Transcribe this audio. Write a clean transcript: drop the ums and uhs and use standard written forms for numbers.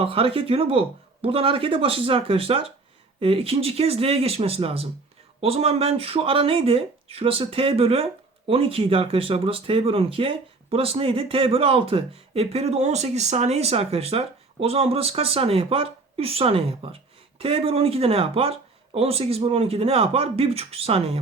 Bak, hareket yönü bu. Buradan harekete başlayacağız arkadaşlar. İkinci kez L'ye geçmesi lazım. O zaman ben şu ara neydi? Şurası T bölü 12 idi arkadaşlar. Burası T bölü 12. Burası neydi? T bölü 6. Periyodu 18 saniye ise arkadaşlar, o zaman burası kaç saniye yapar? 3 saniye yapar. T bölü 12'de ne yapar? 18 bölü 12'de ne yapar? 1,5 saniye yapar.